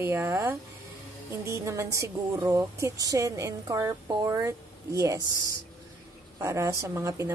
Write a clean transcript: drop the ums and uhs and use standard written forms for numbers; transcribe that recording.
Hindi naman siguro. Kitchen and carport, yes. Para sa mga